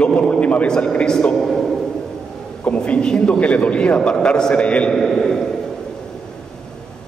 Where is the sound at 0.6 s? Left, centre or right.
Centre.